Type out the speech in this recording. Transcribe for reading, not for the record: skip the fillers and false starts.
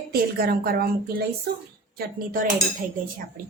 તેલ ગરમ કરવા મૂકી લઈશું. ચટણી તો રેડી થઈ ગઈ છે આપણી.